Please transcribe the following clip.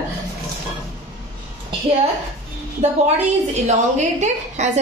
Here the body is elongated as a